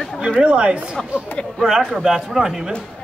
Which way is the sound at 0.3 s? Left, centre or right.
Right.